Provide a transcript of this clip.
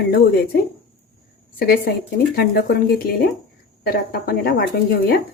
थंड होऊ द्यायचे. सगळे साहित्य मी थंड करून घेतलेले. तर आता आपण याला वाटून घेऊयात.